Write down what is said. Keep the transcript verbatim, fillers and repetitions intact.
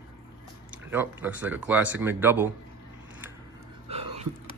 Yep, looks like a classic McDouble.